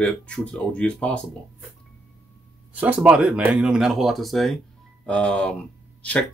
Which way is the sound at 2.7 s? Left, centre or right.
Centre.